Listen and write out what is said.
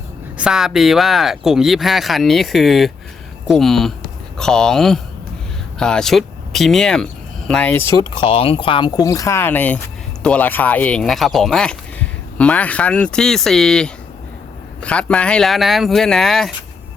ทราบดีว่ากลุ่ม 25 คันนี้คือกลุ่มของ ชุดพรีเมียมในชุดของความคุ้มค่าในตัวราคาเองนะครับผมอ่ะ มาคันที่ 4 คัดมาให้แล้วนะเพื่อนนะ